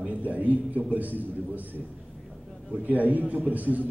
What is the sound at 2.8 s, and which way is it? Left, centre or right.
A man's voice, right.